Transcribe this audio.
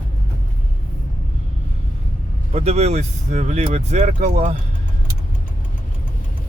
Подивились в ліве дзеркало.